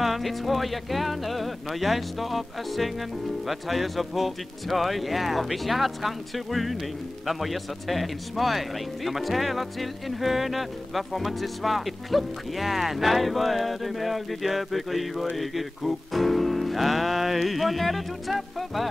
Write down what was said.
Det tror jeg gerne. Når jeg står op af sengen, hvad tager jeg så på? Dit tøj. Ja. Og hvis jeg har trang til rygning, hvad må jeg så tage? En smøg. Rigtigt. Når man taler til en høne, hvad får man til svar? Et kluk. Ja, nej, hvor er det mærkeligt, jeg begriber ikke et kuk. Nej. Hvordan er det, du tager på vej?